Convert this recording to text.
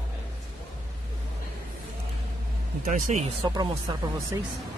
Então é isso aí, só para mostrar para vocês.